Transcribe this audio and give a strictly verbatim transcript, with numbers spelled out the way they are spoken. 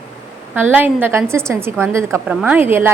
நல்லா இந்த கன்சிஸ்டன்சிக்கு வந்ததுக்கப்புறமா இது எல்லா.